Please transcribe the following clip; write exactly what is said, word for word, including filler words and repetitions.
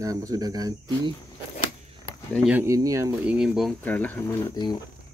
Dan hamba sudah ganti. Dan yang ini hamba ingin bongkar lah, hamba nak tengok.